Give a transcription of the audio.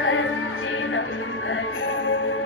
Chidambaram.